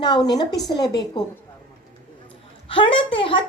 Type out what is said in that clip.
ನಾವು ನೆನಪಿಸಲೇಬೇಕು. ಹಣತೆ.